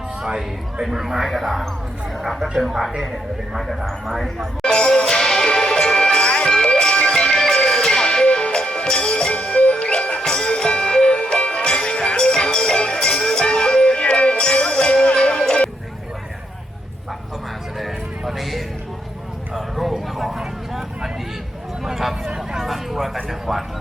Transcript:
ใส่เป็นไม้กระดานนะครับก็เชิงปาเก้เนี่ยเป็นไม้กระดานไม้ อยู่ในครัวเนี่ย กลับเข้ามาแสดง ตอนนี้ รูปของ อดีตนะครับท่านผู้ว่าการจังหวัด